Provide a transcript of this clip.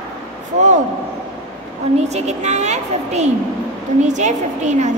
4 और नीचे कितना है 15, तो नीचे 15 आ।